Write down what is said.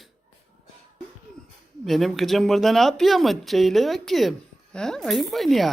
Benim kızım burada ne yapıyor mu? Söyle bakayım. He? Oyun mu oynuyor?